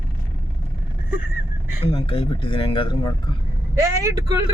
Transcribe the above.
ನಾನು ಕೈ ಬಿಟ್ಟಿದ್ದೀನಿ, ಹೆಂಗಾದ್ರೂ ಮಾಡ್ಕೊ. ಏ, ಇಟ್ಕೊಳ್ರಿ.